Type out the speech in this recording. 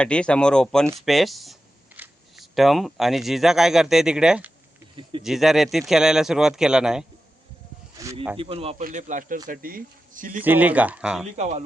साठी समोर open space, stump आणि जिजा काय करते तिकडे? जिजा रेतीत खेळायला सुरुवात केला नाही. आणि रेती पण वापरले प्लास्टरसाठी. सिलिका, हा. सिलिका वाळू.